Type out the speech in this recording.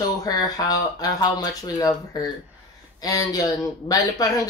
Show her how much we love her. And yun, bale parang